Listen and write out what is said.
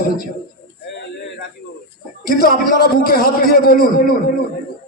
কিন্তু আপনারা বুকে হাত দিয়ে বলুন।